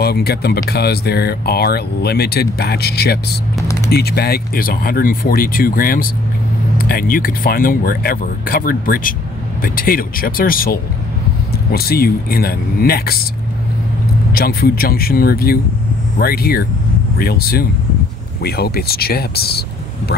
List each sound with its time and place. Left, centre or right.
0.0 s speech: left
14.3 s speech: left